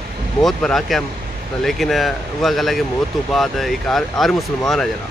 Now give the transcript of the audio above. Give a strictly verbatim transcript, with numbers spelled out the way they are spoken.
मौत बरहक है, लेकिन वह गल है कि मौत तो बाद एक हर, हर मुसलमान है जरा।